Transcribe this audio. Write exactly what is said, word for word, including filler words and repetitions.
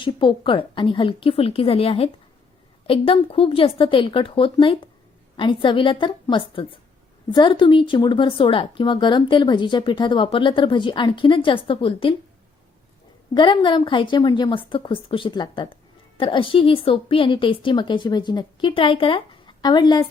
अशी पोकळ आणि हलकी फुलकी झाली आहेत. एकदम खूप जास्त तेलकट होत नाहीत आणि चवीला तर मस्तच. जर तुम्ही चिमूटभर सोडा किंवा गरम तेल भजीच्या पिठात वापरलं तर भजी आणखीनच जास्त फुलतील. गरम गरम खायचे म्हणजे मस्त खुसखुशीत लागतात. तर अशी ही सोपी आणि टेस्टी मक्याची भजी नक्की ट्राय करा. आवडल्यास.